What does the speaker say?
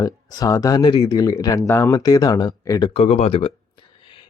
സാധാരണ രീതിയിൽ രണ്ടാമത്തേതാണ് എടുക്കുക പതിവ്.